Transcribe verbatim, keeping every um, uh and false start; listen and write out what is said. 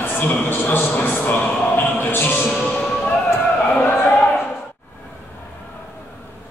Z klubem. Także proszę Państwa o minutę ciszy.